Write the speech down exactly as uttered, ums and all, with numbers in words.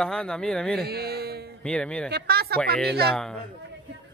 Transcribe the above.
Anda, mire, mire. Mire, mire. ¿Qué pasa, Juela.